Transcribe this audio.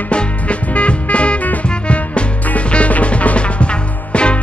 (no speech)